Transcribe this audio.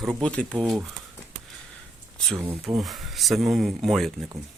Роботи по цьому, по самому маятнику.